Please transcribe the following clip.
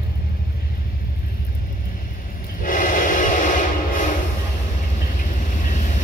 (no speech)